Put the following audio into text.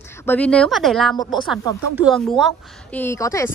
Bởi vì nếu mà để làm một bộ sản phẩm thông thường đúng không, thì có thể.